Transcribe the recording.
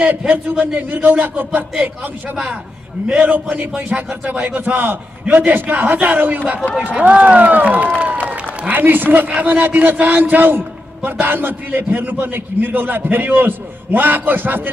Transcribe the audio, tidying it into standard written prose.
फेर्छु भन्ने मृगौलाको प्रत्येक अंशमा मेरो पनि पैसा खर्च भएको छ। यो देशका हजारौं युवाको पैसा खर्च भएको छ। हामी शुभकामना दिन चाहन्छौँ, प्रधानमन्त्रीले फेर्नुपर्ने मृगौला फेरियोस्, उहाँको स्वास्थ्य।